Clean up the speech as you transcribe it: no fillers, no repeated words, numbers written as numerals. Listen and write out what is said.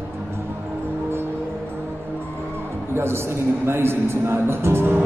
You guys are singing amazing tonight.